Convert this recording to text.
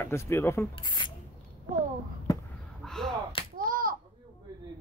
This bit open. Oh. What?